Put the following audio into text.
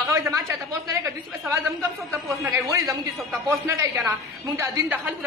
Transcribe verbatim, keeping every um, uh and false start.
هغه وایي زما چا تپوس نه کوي، داسې به سبا زموږ هم څوک تپوس نه کوي. ولې زموږ دې څوک تپوس نه کوي که نه؟ موږ دا دین د خلکو.